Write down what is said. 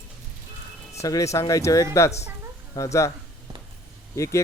सगळे सांगायचे एकदाच. हा, जा एक एक.